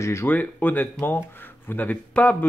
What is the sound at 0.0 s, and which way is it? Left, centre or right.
Speech, left.